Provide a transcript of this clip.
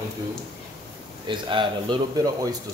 Do is add a little bit of oyster